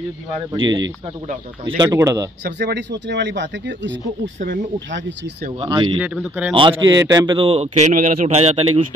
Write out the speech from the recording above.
दीवारें बनी है, इसका टुकड़ा होता था। इसका टुकड़ा था। सबसे बड़ी सोचने वाली बात है कि इसको उस समय में उठा किस चीज से होगा। आज की डेट में तो क्रेन, आज के टाइम पे तो क्रेन वगैरह से उठाया जाता है, लेकिन उस